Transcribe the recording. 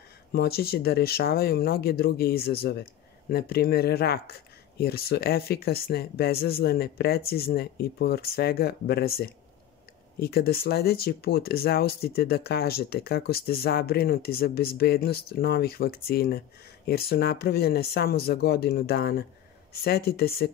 Moći će da rešavaju mnoge druge izazove, na primer rak, jer su efikasne, bezazlene, precizne i povrh svega brze. I kada sledeći put zaustite da kažete kako ste zabrinuti za bezbednost novih vakcina, jer su napravljene samo za godinu dana, setite se.